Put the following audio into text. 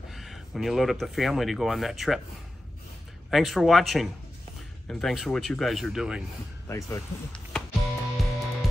when you load up the family to go on that trip. Thanks for watching, and thanks for what you guys are doing. Thanks, Vic.